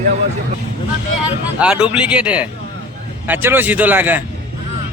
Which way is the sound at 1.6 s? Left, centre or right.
Centre.